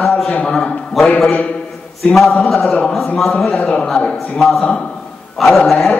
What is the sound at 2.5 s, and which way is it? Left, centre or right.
Speech, left.